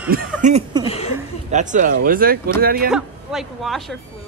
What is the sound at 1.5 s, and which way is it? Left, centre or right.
Speech, right.